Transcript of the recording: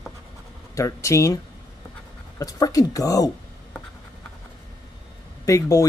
13. Let's freaking go. Big boy.